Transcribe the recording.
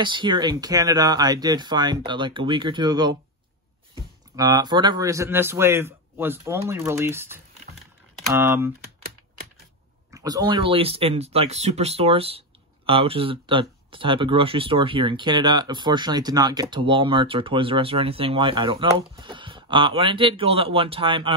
This here in Canada, I did find like a week or two ago. For whatever reason, this wave was only released in like superstores, which is a type of grocery store here in Canada. Unfortunately, it did not get to Walmart's or Toys R Us or anything. Why? I don't know. When I did go that one time, I